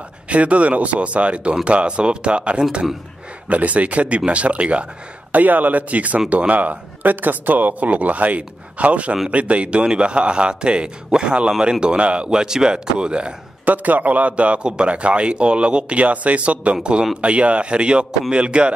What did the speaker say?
Xididadana u soo saari doontaa sababta arrintan dhalisay, kadibna sharciga ayaa lala tiigsan doonaa cid kasta oo ku lug lahayd hawshan, cidday dooniba ha ahaatee. Waxaa la marin doonaa waajibaadkooda. Dadka colaadda ku barakacay oo lagu qiyaasay 30,000 ayaa xeryo ku meel gaar.